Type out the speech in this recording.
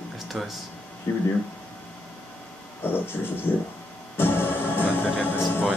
Esto es She with you? I thought she was with you. Material de spoiler.